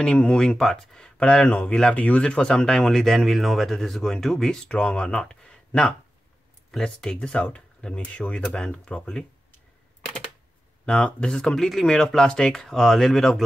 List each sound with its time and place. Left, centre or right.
0.0 s speech: left
0.4 s speech: centre
1.1 s speech: left
2.9 s speech: centre
4.6 s speech: left
6.8 s speech: left
7.2 s speech: left
8.2 s speech: centre
11.1 s speech: left; by 13.4 s centre